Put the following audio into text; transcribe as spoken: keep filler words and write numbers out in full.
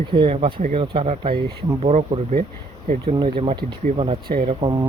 থেকে বাছাইকৃত চারাটাই বড় করবে, এর জন্য যে মাটি ঢিপি বানাচ্ছে এরকম।